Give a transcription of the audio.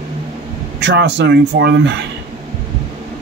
Try something for them.